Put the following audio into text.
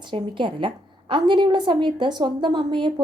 ശ്രമിക്കാറില്ല. അങ്ങനെയുള്ള സമയത്ത് സ്വന്തം അമ്മയെ.